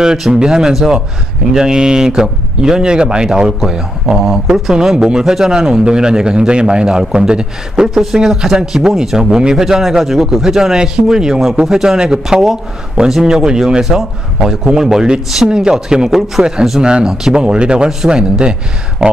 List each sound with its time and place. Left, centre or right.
0.0 s a man's voice: centre
18.4 s a man's voice: right